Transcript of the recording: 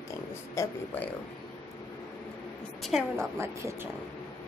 Thing is everywhere. It's tearing up my kitchen.